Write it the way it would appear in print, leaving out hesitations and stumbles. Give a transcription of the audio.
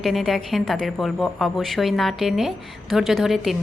টেনে দেখেন তাদের বলবো অবশ্যই না টেনে ধৈর্য ধরে 3